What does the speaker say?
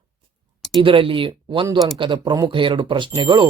ಇದರಲ್ಲಿ ಒಂದು ಅಂಕದ ಪ್ರಮುಖ ಎರಡು ಪ್ರಶ್ನೆಗಳು.